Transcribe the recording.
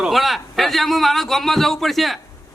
બોલા, એટલે હું મારા ગામમાં જવું પડશે.